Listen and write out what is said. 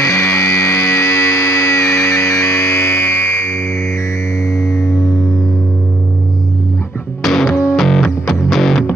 (no speech)